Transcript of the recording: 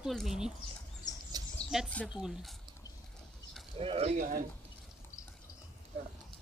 Pool, Minnie. That's the pool. Bring your hand.